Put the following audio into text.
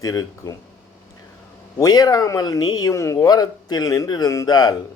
இருக்கும். உயராமல் நீயும் ஓரத்தில் நின்றிருந்தால்.